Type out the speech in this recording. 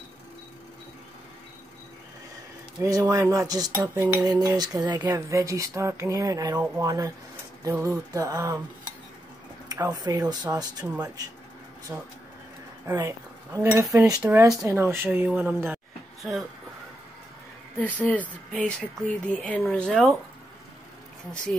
The reason why I'm not just dumping it in there is because I got veggie stock in here and I don't want to dilute the Alfredo sauce too much. So, alright, I'm going to finish the rest and I'll show you when I'm done. So, this is basically the end result. You can see.